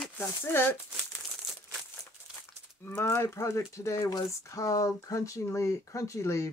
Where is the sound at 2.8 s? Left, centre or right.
Left.